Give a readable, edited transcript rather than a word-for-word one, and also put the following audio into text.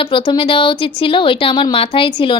প্রথমে দেওয়া উচিত ছিল, ওইটা আমার মাথায় ছিল।